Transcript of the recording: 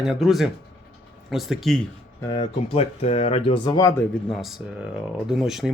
Друзі, ось такий комплект радіозавади від нас, одиночний.